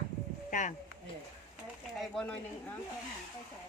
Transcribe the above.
จ้า ใส่บ่หน่อยหนึ่งเอา